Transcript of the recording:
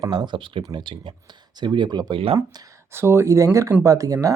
பண்ணாதான் சப்ஸ்கிரைப் பண்ணி வச்சுக்கோங்க. சரி, வீடியோக்குள்ளே போயிடலாம். ஸோ இது எங்கே இருக்குதுன்னு பார்த்தீங்கன்னா,